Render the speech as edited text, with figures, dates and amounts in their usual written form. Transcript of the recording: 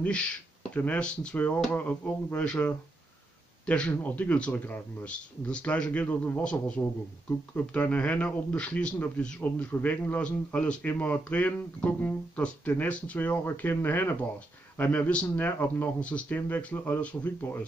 Nicht die nächsten 2 Jahre auf irgendwelche technischen Artikel zurückgreifen musst. Und das Gleiche gilt auch der Wasserversorgung. Guck, ob deine Hähne ordentlich schließen, ob die sich ordentlich bewegen lassen. Alles immer drehen, gucken, dass die nächsten 2 Jahre keine Hähne brauchst. Weil wir wissen nicht, ob nach dem Systemwechsel alles verfügbar ist.